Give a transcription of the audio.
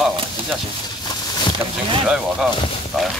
啊，真正是咸水过来外口来。